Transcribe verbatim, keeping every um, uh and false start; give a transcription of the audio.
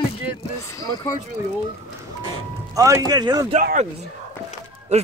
Get this. My car's really old. Oh, you guys hear the dogs? There's